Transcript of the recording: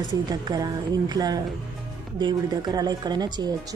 దగ్గర, ఇంట్లో దేవుడి దగ్గర అలా ఎక్కడైనా చేయొచ్చు.